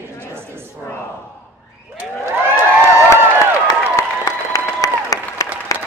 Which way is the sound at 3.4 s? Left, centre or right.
Left.